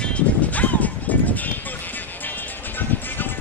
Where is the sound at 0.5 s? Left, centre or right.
Left.